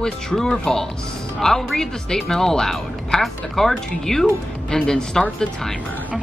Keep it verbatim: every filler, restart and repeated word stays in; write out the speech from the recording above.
Is true or false. Okay. I'll read the statement aloud. Pass the card to you and then start the timer. Okay.